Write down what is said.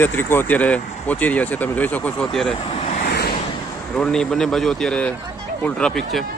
યાત્રિકો અત્યારે પહોંચી રહ્યા છે. તમે જોઈ શકો છો, અત્યારે રોડની બંને બાજુ અત્યારે ફૂલ ટ્રાફિક છે.